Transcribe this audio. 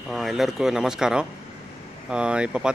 எல்லாருக்கும் நமஸ்காரம். இப்போ.